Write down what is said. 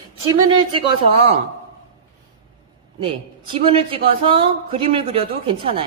지문을 찍어서 그림을 그려도 괜찮아요.